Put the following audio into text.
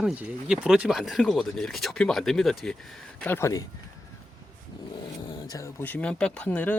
하는지. 이게 부러지면 안 되는 거거든요. 이렇게 접히면 안 됩니다. 뒤에 깔판이. 자, 보시면 백 판넬은.